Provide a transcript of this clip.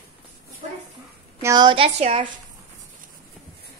What is that? No, that's yours.